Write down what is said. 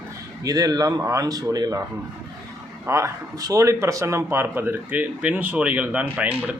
இதெல்லாம் ஆண் சோழிகளாகும். சோழி பிரசன்னம் பார்ப்பதற்கு பெண் சோழிகள் தான் பயன்படுத்த.